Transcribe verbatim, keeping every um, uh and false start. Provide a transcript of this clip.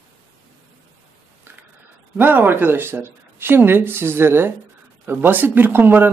Merhaba arkadaşlar. Şimdi sizlere basit bir kumbara.